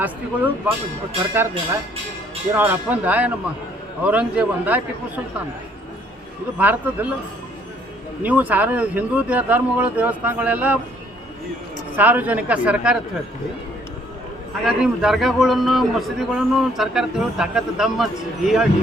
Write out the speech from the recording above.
ಆಸ್ತಿಗಳು ಸರ್ಕಾರದಲ್ಲ. ಏನು ಅವ್ರ ಅಪ್ಪಂದ, ಏನಮ್ಮ ಔರಂಗಜೇಬ್ ಅಂದ, ಟಿಪ್ಪು ಸುಲ್ತಾನ್? ಇದು ಭಾರತದಲ್ಲ. ನೀವು ಹಿಂದೂ ಧರ್ಮಗಳು, ದೇವಸ್ಥಾನಗಳೆಲ್ಲ ಸಾರ್ವಜನಿಕ, ಸರ್ಕಾರ ಅಂತ ಹೇಳ್ತೀವಿ. ಹಾಗಾದ್ರೆ ನಿಮ್ಮ ದರ್ಗಾಗಳನ್ನು, ಮಸೀದಿಗಳನ್ನು ಸರ್ಕಾರ ತಾಕತ್ತು ದಮ್ಮ.